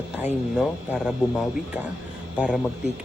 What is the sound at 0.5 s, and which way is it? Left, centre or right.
Speech, centre.